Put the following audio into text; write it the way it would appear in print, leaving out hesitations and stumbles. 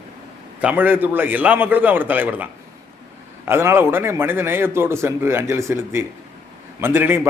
தமிழகத்தில் உள்ள எல்லா மக்களுக்கும் அவர் தலைவர் தான். அதனால் உடனே மனித நேயத்தோடு சென்று அஞ்சலி செலுத்தி மந்திரிகளையும்.